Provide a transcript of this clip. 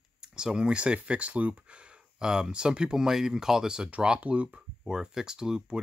So when we say fixed loop, some people might even call this a drop loop or a fixed loop.